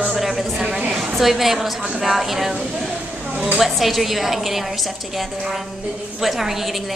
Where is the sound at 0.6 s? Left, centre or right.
Centre.